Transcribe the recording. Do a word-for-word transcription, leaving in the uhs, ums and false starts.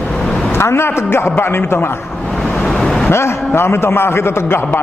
Ana tegah bab ni, minta maaf. Eh, nah, minta maaf kita tegah bab.